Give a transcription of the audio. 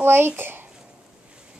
Like.